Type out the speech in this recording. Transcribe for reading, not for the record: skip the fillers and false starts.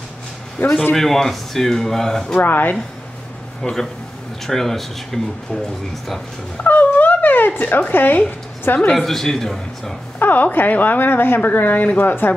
Sylvia wants to ride. Hook up the trailer so she can move poles and stuff to the. Oh, love it! Okay. Somebody's. That's what she's doing. So. Oh, okay. Well, I'm going to have a hamburger and I'm going to go outside.